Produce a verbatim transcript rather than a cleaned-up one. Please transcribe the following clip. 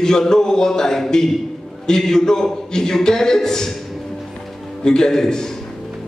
You know what I mean. If you know, if you get it, you get it.